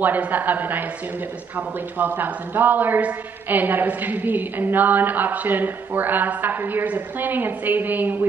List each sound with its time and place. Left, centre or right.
0.0 s a woman's voice: right
2.0 s a woman's voice: right